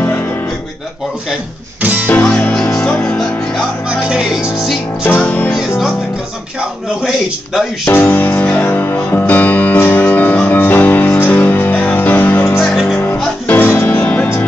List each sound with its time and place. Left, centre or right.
0.0 s music: left
1.8 s music: right
2.8 s music: left
4.1 s music: centre
5.2 s music: centre
7.8 s music: left